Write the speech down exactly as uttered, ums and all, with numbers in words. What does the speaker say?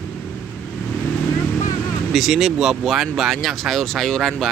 Di sini buah-buahan banyak, sayur-sayuran banyak.